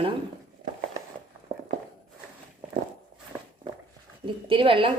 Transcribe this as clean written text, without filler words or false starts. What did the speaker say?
ഇത്തിരി വെള്ളം.